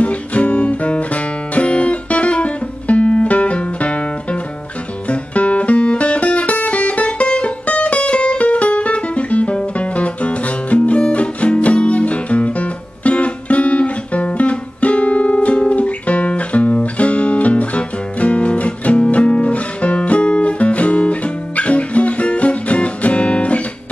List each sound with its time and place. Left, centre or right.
0.0 s music: left